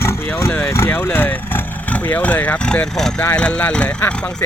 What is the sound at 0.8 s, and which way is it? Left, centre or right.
Vehicle, left.